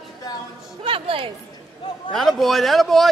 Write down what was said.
Come on, Blaze. That a boy, that a boy.